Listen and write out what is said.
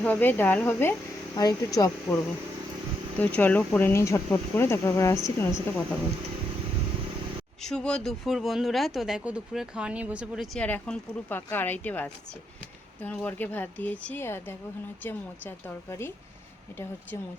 হবে, ডাল হবে, আর একটু চপ করব। তো চলো করে নিই ঝটপট করে, তারপর আবার আসছি তোমার সাথে কথা বলতে। শুভ দুপুর বন্ধুরা। তো দেখো দুপুরে খাওয়া নিয়ে বসে পড়েছি, আর এখন পুরো পাকা 2:30 বাজছে। তখন বরকে ভাত দিয়েছি। আর দেখো এখানে হচ্ছে মোচার তরকারি, এটা হচ্ছে মোচা।